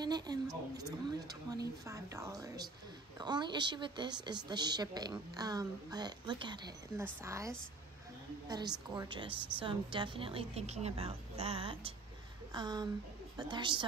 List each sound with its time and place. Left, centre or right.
0.0 s a woman's voice: centre